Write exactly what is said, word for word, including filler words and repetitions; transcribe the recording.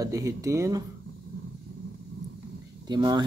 Tá derretendo. Tem uma